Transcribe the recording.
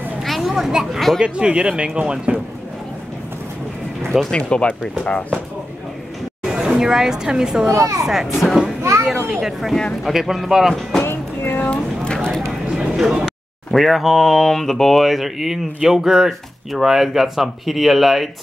I move that. Go get two. Get a mango one too. Those things go by pretty fast. Uriah's tummy's a little upset, so maybe it'll be good for him. Okay, put it in the bottom. Thank you. We are home. The boys are eating yogurt. Uriah's got some Pedialyte.